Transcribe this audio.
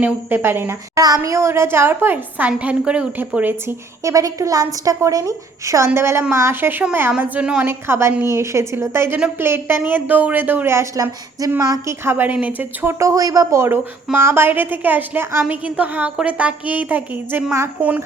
উঠতে পারে না। আর আমিও ওরা যাওয়ার পর স্নান করে উঠে পড়েছি। এবার একটু লাঞ্চটা করে নিই। সন্ধ্যাবেলা মা আসার সময় আমার জন্য অনেক খাবার নিয়ে এসেছিলো, তাই জন্য প্লেটটা নিয়ে দৌড়ে দৌড়ে আসলাম যে মা কি খাবার এনেছে। ছোট হই বা বড়, মা বাইরে থেকে আসলে আমি কিন্তু হাঁ করে তাকিয়েই থাকি যে মা কোন।